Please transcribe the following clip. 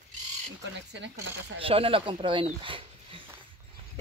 En conexiones con la casa de la Yo no lo comprobé nunca.